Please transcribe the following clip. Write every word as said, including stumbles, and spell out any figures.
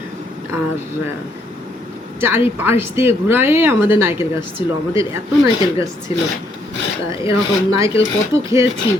আর চারিপাশ দিয়ে ঘোরায় আমাদের নারকেল গাছ ছিল, আমাদের এত নারকেল গাছ ছিল। তা এরকম নারকেল কত খেয়েছি।